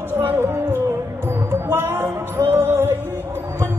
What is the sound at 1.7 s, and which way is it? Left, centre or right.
Music, right.